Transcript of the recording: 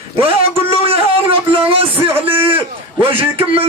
وقول له يا قبل السي علي واجي كمل.